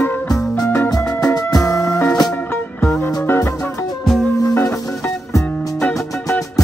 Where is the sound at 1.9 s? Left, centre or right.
Centre.